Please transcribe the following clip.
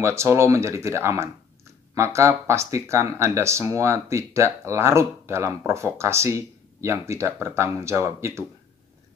Membuat Solo menjadi tidak aman. Maka pastikan Anda semua tidak larut dalam provokasi yang tidak bertanggung jawab itu.